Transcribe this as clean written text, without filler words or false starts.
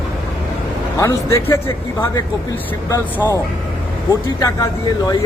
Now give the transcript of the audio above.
মানুষ দেখেছে কিভাবে কপিল সিব্বল সহ কোটি টাকা দিয়ে লয়ার।